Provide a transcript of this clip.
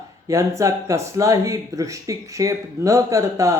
यांचा कसलाही दृष्टिक्षेप न करता.